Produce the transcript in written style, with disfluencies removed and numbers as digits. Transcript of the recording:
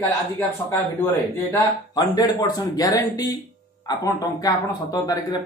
ଆଜିକା ସକାଳ ଭିଡିଓରେ ଯେ ଏଇଟା 100% ଗ୍ୟାରେଣ୍ଟି, ଆପଣ ଟଙ୍କା ଆପଣ 17 ତାରିଖରେ।